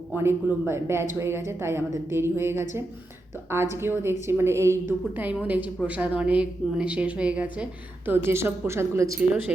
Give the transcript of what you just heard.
অনেকগুলো ব্যাচ হয়ে গেছে, তাই আমাদের দেরি হয়ে গেছে। তো আজকেও দেখছি, মানে এই দুপুর টাইমেও দেখছি প্রসাদ অনেক মানে শেষ হয়ে গেছে। তো যেসব প্রসাদগুলো ছিল।